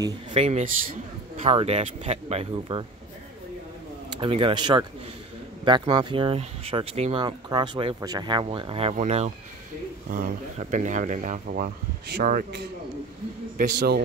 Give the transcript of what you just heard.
Famous Power Dash Pet by Hoover. I've even got a Shark back mop here, Shark steam mop, Crosswave, which I have one now. I've been having it now for a while. Shark Bissell.